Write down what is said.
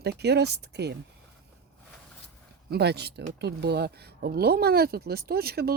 Такі ростки. Бачите, отут була обломана, тут листочки були.